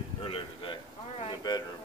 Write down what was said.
Earlier today. All right. In the bedroom.